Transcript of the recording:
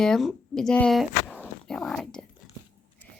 Bir de ne vardı?